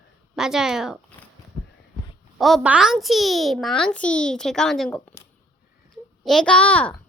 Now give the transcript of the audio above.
맞아요. 망치, 망치. 제가 만든 거. 얘가.